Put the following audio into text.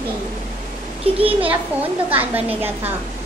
क्योंकि मेरा फ़ोन दुकान बनने गया था।